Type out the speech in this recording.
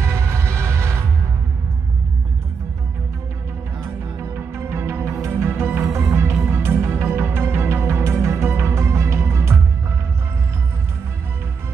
(no speech)